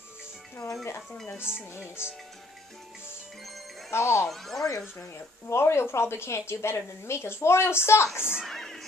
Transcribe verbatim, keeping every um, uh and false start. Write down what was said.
No, I'm gonna, I think I'm gonna sneeze. Oh, Wario's doing it. Wario probably can't do better than me because Wario sucks.